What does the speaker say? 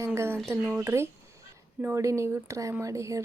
ಹೆಂಗದ ಅಂತ ನೋಡ್ರಿ. ನೋಡಿ ನೀವು ಟ್ರೈ ಮಾಡಿ ಹೇಳ್ರಿ.